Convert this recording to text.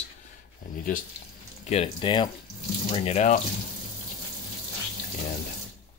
And you just get it damp, wring it out, and